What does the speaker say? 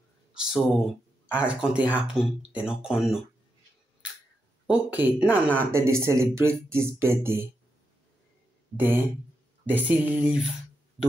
So how e come take happen, dem no come know. Okay, now dem dey celebrate this birthday. Then dem still leave.